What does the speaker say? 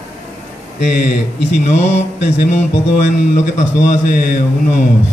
Y si no, pensemos un poco en lo que pasó hace unos